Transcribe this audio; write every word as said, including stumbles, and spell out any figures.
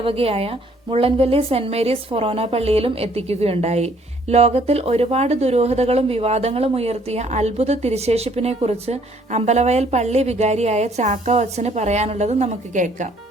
ഇടവകയായ Mullankolli saint Mary's ഫൊറോന പള്ളിയിലും എത്തിക്കുകയുണ്ടായി. ലോകത്തിൽ ഒരുപാട് ദുരൂഹതകളും വിവാദങ്ങളും ഉയർത്തിയ അത്ഭുത തിരുശേഷിപ്പിനെ കുറിച്ച് അമ്പലവയൽ പള്ളി വികാരിയായ ചാക്കോ അച്ഛന് പറയാനുള്ളത് നമുക്ക് കേൾക്കാം.